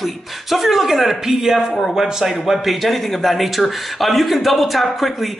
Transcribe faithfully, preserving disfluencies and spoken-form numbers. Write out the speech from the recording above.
So if you're looking at a P D F or a website, a web page, anything of that nature, um, you can double tap quickly.